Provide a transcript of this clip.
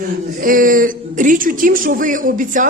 Річ у тім, що ви обіцяли.